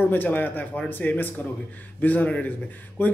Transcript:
में चला जाता है, फॉरेन से MS करोगे बिजनेस एनालिटिक्स में। कोई।